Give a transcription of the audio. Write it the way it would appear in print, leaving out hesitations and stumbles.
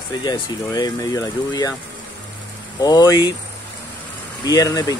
Estrella de Siloé en medio de la lluvia. Hoy, viernes.